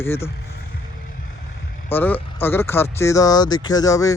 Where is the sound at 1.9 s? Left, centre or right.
Centre.